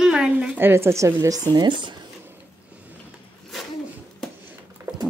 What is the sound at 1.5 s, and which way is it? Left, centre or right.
Speech, right.